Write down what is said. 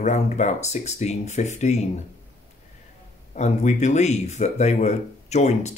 Around about 1615, and we believe that they were joined